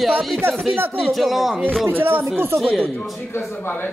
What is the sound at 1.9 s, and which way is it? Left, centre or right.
Speech, right.